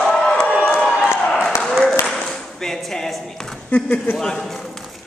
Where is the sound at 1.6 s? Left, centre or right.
Centre.